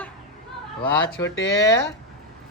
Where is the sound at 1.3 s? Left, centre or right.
Left.